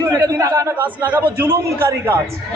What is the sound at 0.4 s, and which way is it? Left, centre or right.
Speech, right.